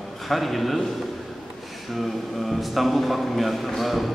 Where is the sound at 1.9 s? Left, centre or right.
Centre.